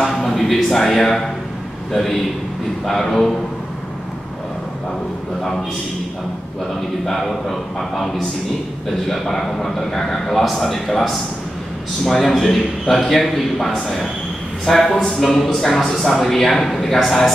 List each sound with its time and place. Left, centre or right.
0.0 s a sound: centre
2.8 s a man's voice: centre
7.2 s a man's voice: centre
12.2 s a man's voice: centre